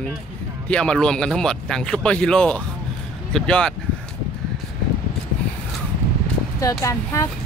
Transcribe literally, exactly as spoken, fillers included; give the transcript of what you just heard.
ที่เอามารวมกันทั้งหมดหนังซุปเปอร์ฮีโร่ สุดยอด เจอกันถ้า